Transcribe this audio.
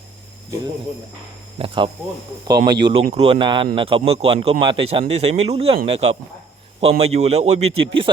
เด้อ นะครับ พอมาอยู่โรงครัวนานนะครับ เมื่อก่อนก็มาแต่ฉันที่ใส่ไม่รู้เรื่องนะครับ พอมาอยู่แล้วโอ้ยวิจิตรพิส